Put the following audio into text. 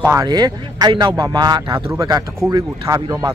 ပါတယ်။အဲ့နောက်မှာမှဒါသူတို့ဘက်ကတခိုးလေးကိုထားပြီးတော့မှ